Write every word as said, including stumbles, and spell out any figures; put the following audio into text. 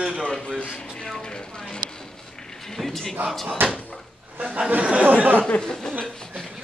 The door, please. No, fine. Can you take me to the door?